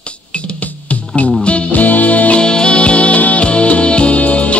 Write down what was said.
(no speech)